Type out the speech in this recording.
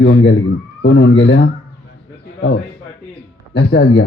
होऊन गेले की कोण होऊन गेल्या? हो, लक्षात घ्या.